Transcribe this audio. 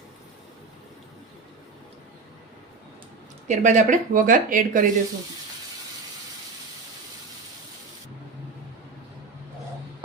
ત્યારબાદ આપણે વઘાર એડ કરી દઈશું.